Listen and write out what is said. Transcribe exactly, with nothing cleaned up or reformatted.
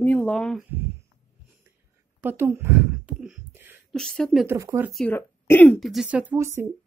Мела. Потом, ну, шестьдесят метров квартира, пятьдесят восемь.